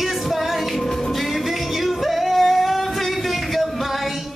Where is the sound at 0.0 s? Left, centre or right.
Centre.